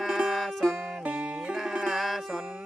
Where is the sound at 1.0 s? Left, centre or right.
Centre.